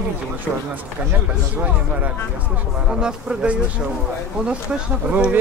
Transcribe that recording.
Видел еще однажды коньяк под названием Араби. Я слышал Арарат. У нас продается. У нас точно Вы продается.